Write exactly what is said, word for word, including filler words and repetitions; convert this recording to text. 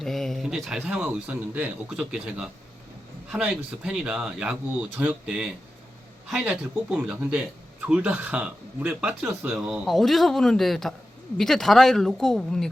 네. 굉장히 잘 사용하고 있었는데 엊그저께 제가 한화이글스 팬이라 야구 저녁 때 하이라이트를 꼭 봅니다. 근데 졸다가 물에 빠뜨렸어요. 아, 어디서 보는데 다, 밑에 다라이를 놓고 봅니까?